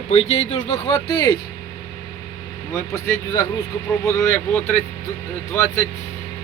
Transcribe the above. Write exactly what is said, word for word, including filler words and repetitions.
По ідеї, должно хватить. Ми последню загрузку проводили, як було тридцять, двадцять.